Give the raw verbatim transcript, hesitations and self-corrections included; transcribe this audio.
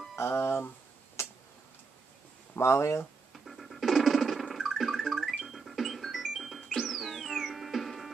Um, Mario?